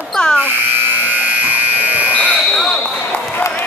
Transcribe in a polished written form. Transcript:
Foul.